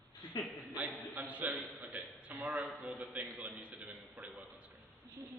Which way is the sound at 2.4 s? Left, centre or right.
Right.